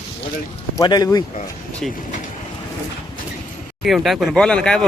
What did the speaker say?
वडाळी भुई. ठीक आहे, घेऊन टाकू ना. बोला ना, काय भाव?